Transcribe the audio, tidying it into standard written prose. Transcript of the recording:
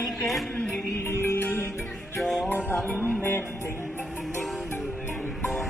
Kết lụy cho thắm men tình những người còn.